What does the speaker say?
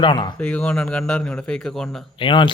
ആണോ? Fake അക്കൗണ്ടാണ്, കണ്ടറിഞ്ഞൂടെ fake അക്കൗണ്ടാ. എങ്ങനെ?